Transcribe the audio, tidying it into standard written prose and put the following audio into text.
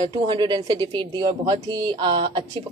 200 run से defeat दी और बहुत ही अच्छी।